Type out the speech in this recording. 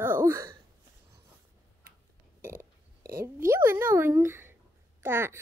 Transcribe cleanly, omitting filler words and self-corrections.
So, if you were knowing that.